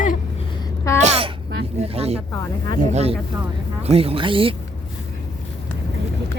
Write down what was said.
ค่ะมาเดินทางกันต่อนะคะ เดินทางกันต่อนะคะ เฮ้ยของใครอีก พี่